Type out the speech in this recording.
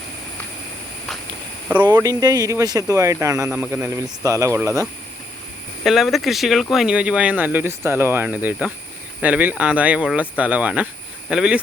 റോഡിന്റെ ഇരുവശത്തുമായിട്ടാണ് നമുക്ക് നിലവിൽ സ്ഥലമുള്ളത്. എല്ലാവിധ കൃഷികൾക്കും അനുയോജ്യമായ നല്ലൊരു സ്ഥലമാണിത് കേട്ടോ. നിലവിൽ ആദായമുള്ള സ്ഥലമാണ്. നിലവിൽ ഈ